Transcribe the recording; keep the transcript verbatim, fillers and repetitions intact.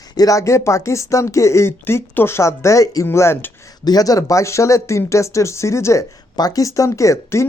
এর আগে পাকিস্তানকে এই তিক্ত স্বাদ দেয় ইংল্যান্ড। দুই হাজার বাইশ সালে তিন টেস্টের সিরিজে পাকিস্তানকে তিন।